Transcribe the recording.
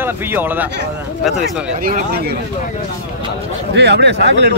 பிய்யும், அவ்வளோதான். அப்படியே சாக்கில்.